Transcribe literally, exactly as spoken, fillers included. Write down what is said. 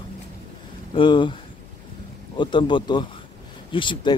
어, 어떤 뭐 또 육십 대.